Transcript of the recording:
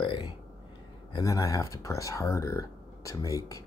And then I have to press harder to make